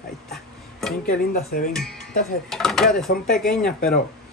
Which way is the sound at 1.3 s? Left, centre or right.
Left.